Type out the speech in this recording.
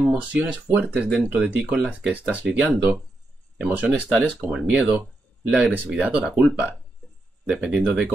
Emociones fuertes dentro de ti con las que estás lidiando, emociones tales como el miedo, la agresividad o la culpa. Dependiendo de